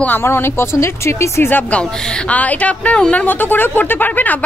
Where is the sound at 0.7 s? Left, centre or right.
Left.